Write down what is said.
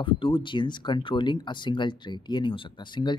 Of two genes controlling a single trait, ये नहीं हो सकता। सिंगल।